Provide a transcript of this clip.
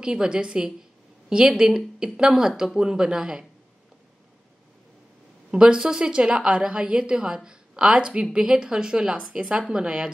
की वजह से ये दिन इतना महत्वपूर्ण बना है। बरसों से चला आ रहा यह त्योहार आज भी बेहद हर्षोल्लास के साथ मनाया।